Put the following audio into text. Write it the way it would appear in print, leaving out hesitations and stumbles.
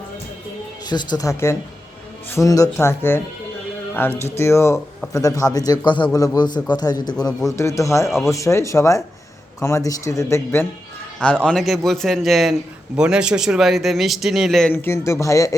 সুস্থ থাকেন, সুন্দর থাকেন। আর যদিও আপনাদের ভাবি যে কথাগুলো বলছে, কথায় যদি কোনো ভুল ত্রুটি হয় অবশ্যই সবাই ক্ষমা দৃষ্টিতে দেখবেন। আর অনেকেই বলছেন যে বোনের শ্বশুর বাড়িতে মিষ্টি নিলেন কিন্তু ভাইয়া।